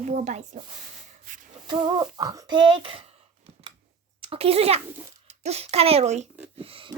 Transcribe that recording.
Było bajzlu. Tu, o, pyk. Okej, Zuzia, już kameruj.